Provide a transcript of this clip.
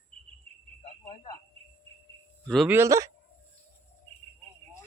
রবি বলতো।